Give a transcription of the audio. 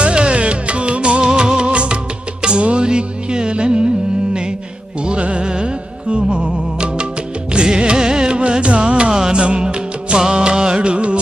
ഉറക്കുമോ, ഒരിക്കലെന്നെ ഉറക്കുമോ, ദേവഗാനം പാടു.